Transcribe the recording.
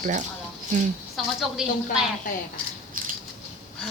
แล้ว อ๋อเหรอ อืม ส่องกระจกดิ ตรงกลาง แตก แตกอ่ะ